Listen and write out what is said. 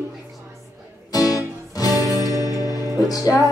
Which I.